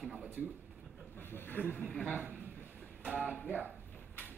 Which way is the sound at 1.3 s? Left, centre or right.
Left.